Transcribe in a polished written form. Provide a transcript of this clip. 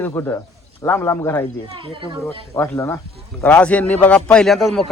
कुठं लांब लांब घर आहे ते. एक नंबर वाटलं. वाटलं ना? तर आज यांनी बघा पहिल्यांदाच.